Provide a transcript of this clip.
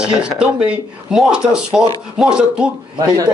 Tão bem, mostra as fotos, mostra tudo.